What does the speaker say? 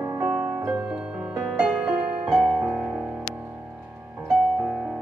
(no speech)